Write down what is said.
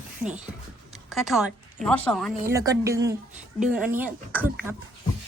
นี่ แค่ถอดน็อตสองอันนี้แล้วก็ดึงอันนี้ขึ้นครับ